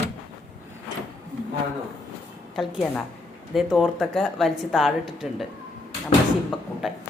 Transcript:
കളിക്കാനാ. ഇതേ തോർത്തൊക്കെ വലിച്ച് താഴെ ഇട്ടിട്ടുണ്ട് നമ്മുടെ സിംബക്കൂട്ടൻ.